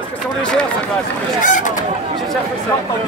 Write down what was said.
Elles sont légères, ça va. J'ai déjà fait ça.